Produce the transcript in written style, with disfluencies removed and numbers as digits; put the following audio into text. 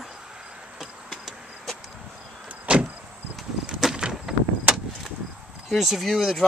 Here's the view of the